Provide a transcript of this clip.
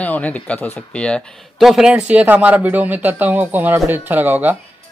उन्हें दिक्कत हो सकती है। तो फ्रेंड्स ये था हमारा वीडियो, उम्मीद करता हूँ आपको हमारा वीडियो अच्छा लगा होगा।